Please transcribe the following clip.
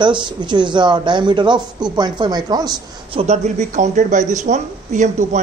Which is a diameter of 2.5 microns. So that will be counted by this one PM2.